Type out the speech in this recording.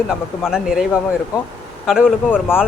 நமக்கு மன நிறைவாகவும் இருக்கும். கடவுளுக்கும் ஒரு மாலை.